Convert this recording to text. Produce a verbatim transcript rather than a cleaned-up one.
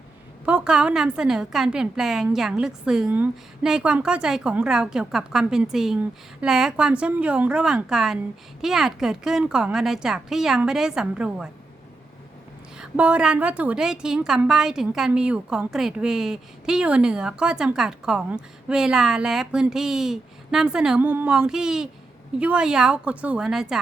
พวกเขานำเสนอการเปลี่ยนแปลงอย่างลึกซึ้งในความเข้าใจของเราเกี่ยวกับความเป็นจริงและความเชื่อมโยงระหว่างกันที่อาจเกิดขึ้นของอาณาจักรที่ยังไม่ได้สำรวจ โบราณวัตถุได้ทิ้งคำใบ้ถึงการมีอยู่ของเกตเวย์ที่อยู่เหนือข้อจำกัดของเวลาและพื้นที่ นำเสนอมุมมองที่ยั่วเย้าสู่อาณาจักร